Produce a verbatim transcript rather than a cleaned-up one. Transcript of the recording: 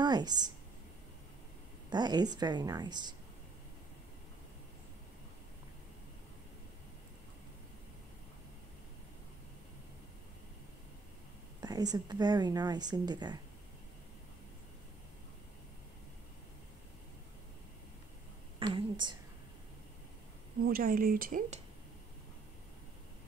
Nice. That is very nice. That is a very nice indigo. And more diluted.